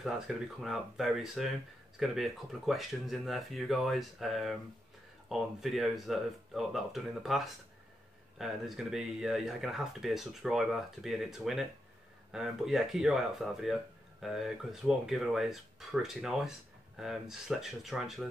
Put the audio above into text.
That's going to be coming out very soon. There's going to be a couple of questions in there for you guys on videos that I've done in the past. There's going to be you're going to have to be a subscriber to be in it to win it. But yeah, keep your eye out for that video because what I'm giving away is pretty nice. Selection of tarantulas.